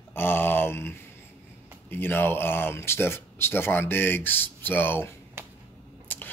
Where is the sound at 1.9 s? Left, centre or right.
Left.